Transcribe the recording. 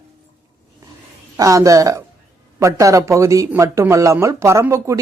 அந்த வட்டார பகுதி மட்டுமல்லாமல் பரமக்குடி